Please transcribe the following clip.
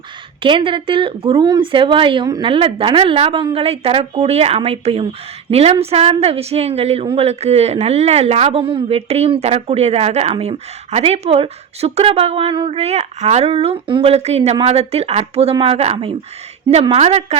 கேந்திரத்தில் குருவும் செவ்வாயும் நல்ல தன லாபங்களை தரக்கூடிய அமைப்பையும் நிலம் சார்ந்த விஷயங்களில் உங்களுக்கு நல்ல லாபமும் வெற்றியும் தரக்கூடியதாக அமையும். அதேபோல் சுக்கிர பகவானுடைய அருளும் உங்களுக்கு இந்த மாதத்தில் அற்புதமாக அமையும். இந்த மாத